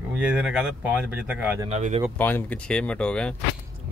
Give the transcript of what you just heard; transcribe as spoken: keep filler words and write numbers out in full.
मुझे इसने कहा था पाँच बजे तक आ जाना, अभी देखो पाँच बज के छः मिनट हो गए।